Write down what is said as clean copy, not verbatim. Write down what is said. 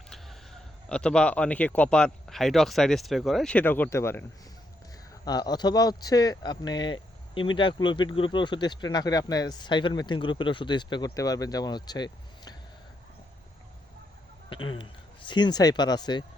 অথবা অনেকে copper hydroxide spray করে, সেটাও করতে পারেন। অথবা হচ্ছে আপনি ইমিডাক্লোপিড গ্রুপের ওষুধ স্প্রে না করে আপনি সাইপারমেথ্রিন গ্রুপের ওষুধ স্প্রে করতে পারবেন, যেমন হচ্ছে সিনসাইপার আছে।